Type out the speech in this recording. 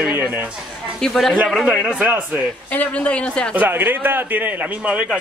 Viene? Y por Es la pregunta que no se hace. Es la pregunta que no se hace. O sea, Greta tiene la misma beca.